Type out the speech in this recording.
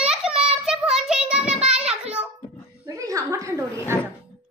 कि मैं आपसे फोन चाहिए, अपने बाल रख लो। बेटा यहाँ वहाँ ठंड हो रही है, आ जाओ।